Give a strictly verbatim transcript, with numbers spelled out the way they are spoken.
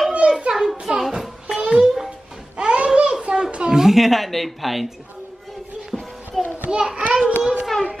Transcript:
I need some paint. I need some paint. You don't need paint. Yeah, I need some.